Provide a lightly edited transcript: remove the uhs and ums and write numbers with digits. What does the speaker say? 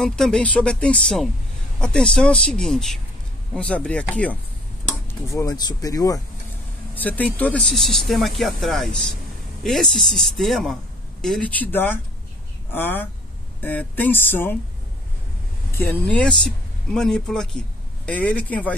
Também sobre a tensão. A tensão é o seguinte, vamos abrir aqui, ó, o volante superior. Você tem todo esse sistema aqui atrás. Esse sistema, ele te dá a tensão, que é nesse manípulo aqui. É ele quem vai